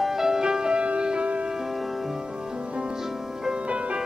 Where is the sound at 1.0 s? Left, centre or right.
Right.